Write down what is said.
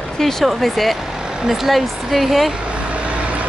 Too short a visit, and there's loads to do here.